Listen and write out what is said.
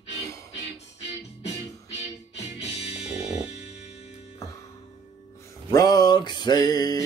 Roxanne.